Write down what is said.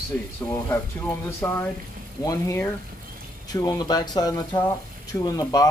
See, so we'll have two on this side, one here, two on the back side on the top, two on the bottom.